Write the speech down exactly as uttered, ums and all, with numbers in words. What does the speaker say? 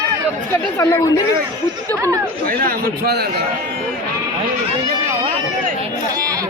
ఒక్కటే సన్నగా ఉంది.